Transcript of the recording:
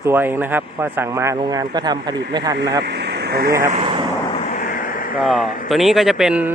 ตัวเองนะครับก็สั่งมาโรงงานก็ทำผลิตไม่ทันนะครับ ตรงนี้ครับ ก็ตัวนี้ก็จะเป็น